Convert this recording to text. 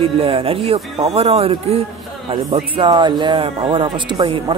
இதில் நிறைய பவராக இருக்குது. அது பக்ஸா இல்லை பவரா? ஃபஸ்ட்டு.